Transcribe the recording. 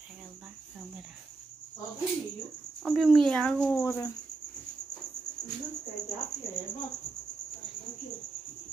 Pega da câmera. Só dormiu. Ó, me agora. Não quer de.